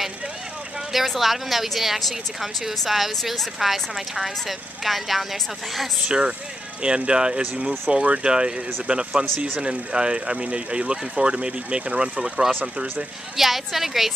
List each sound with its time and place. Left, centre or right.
0.9 s speech: centre
3.5 s speech: centre
6.0 s speech: right
13.4 s speech: centre